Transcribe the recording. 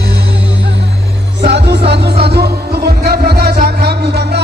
สาธุสาธุสาธุทุกคนครับพระธาตุช้างคำอยู่ทางด้าน